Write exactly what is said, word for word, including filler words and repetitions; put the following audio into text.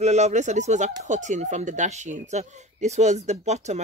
Lovely. So this was a cutting from the dasheen. So this was the bottom.